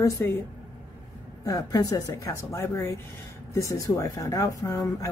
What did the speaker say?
Princess at Castle Library. This is who I found out from. I